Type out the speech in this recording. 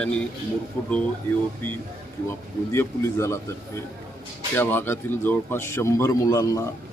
आणि मुरकुडो AOP किंवा Gondia police दलातर्फे त्या भागातील जवळपास 100 मुलांना.